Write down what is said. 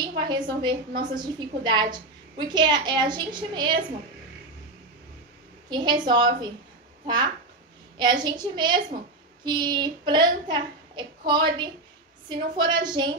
Vai resolver nossas dificuldades, porque é a gente mesmo que resolve, tá? É a gente mesmo que planta, colhe. Se não for a gente,